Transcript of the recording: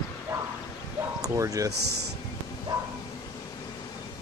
Gorgeous.